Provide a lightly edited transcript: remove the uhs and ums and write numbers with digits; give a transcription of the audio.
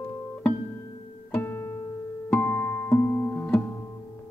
(no speech)